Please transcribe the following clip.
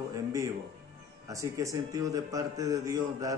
En vivo. Así que he sentido de parte de Dios dar.